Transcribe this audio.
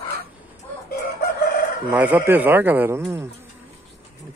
Mas apesar, galera, não.